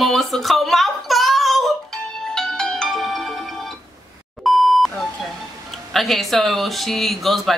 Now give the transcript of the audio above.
Wants to call my phone. Okay. Okay, so she goes by